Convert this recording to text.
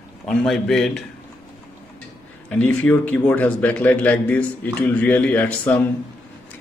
On my bed. And if your keyboard has backlight like this, it will really add some